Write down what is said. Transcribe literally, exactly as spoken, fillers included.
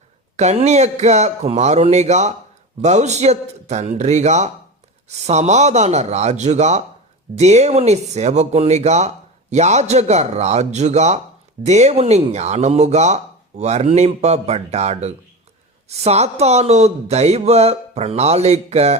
కన్యక కుమారునిగా, భవిష్యత్ తండ్రిగా, సమాధాన రాజుగా, దేవుని సేవకునిగా, యాజక రాజుగా, దేవుని జ్ఞానముగా వర్ణింపబడ్డాడు. సాతాను దైవ ప్రణాళిక.